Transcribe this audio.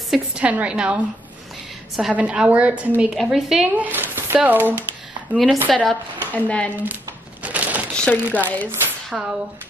6:10 right now. So I have an hour to make everything. So I'm gonna set up and then show you guys how.